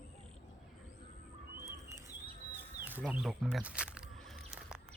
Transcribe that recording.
ร่องดกเหมือนกัน